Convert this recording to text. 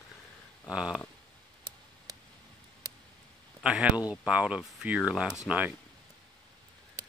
I had a little bout of fear last night.